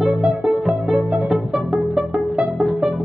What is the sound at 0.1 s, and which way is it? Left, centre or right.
Music, centre.